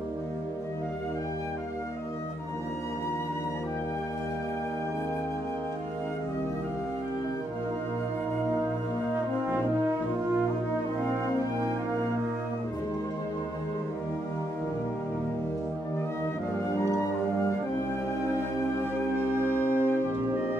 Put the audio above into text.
(no speech)